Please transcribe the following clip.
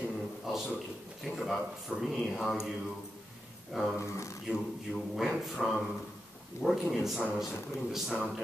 Also to think about, for me, how you went from working in silence and putting the sound